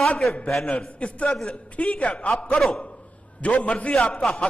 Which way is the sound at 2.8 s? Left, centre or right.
Left.